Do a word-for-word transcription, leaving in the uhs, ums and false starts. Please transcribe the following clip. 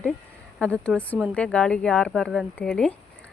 ಅದು ತುಳಸಿ ಮುಂದೆ ಗಾಳಿಗೆ ಆರಬಾರ್ದು ಅಂಥೇಳಿ.